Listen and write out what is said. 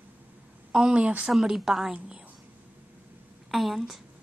Only of somebody buying you. And?